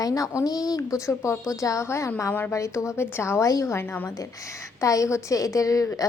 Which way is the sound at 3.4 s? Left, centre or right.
Left.